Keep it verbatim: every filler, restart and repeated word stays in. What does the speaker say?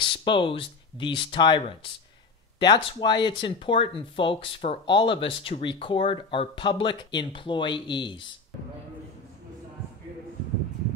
Exposed these tyrants. That's why it's important, folks, for all of us to record our public employees. Murderous and suicide spirits.